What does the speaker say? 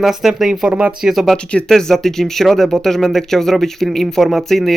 Następne informacje zobaczycie też za tydzień w środę, bo też będę chciał zrobić film informacyjny.